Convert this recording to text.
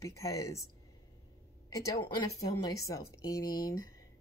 Because I don't want to film myself eating.